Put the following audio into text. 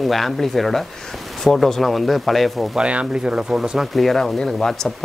உங்கள் ஆம்ப்ளிஃபையரோட ஃபோட்டோஸ்லாம் வந்து பழைய ஆம்ப்ளிஃபையரோட ஃபோட்டோஸ்லாம் கிளியராக வந்து எனக்கு வாட்ஸ்அப்.